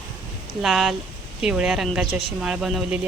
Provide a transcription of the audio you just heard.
लाल पिवळ्या रंगाची अशी माळ बनवलेली.